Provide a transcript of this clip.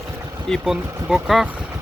І по боках.